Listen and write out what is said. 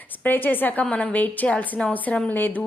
Spray చేశాక మనం wait చేయాల్సిన అవసరం లేదు.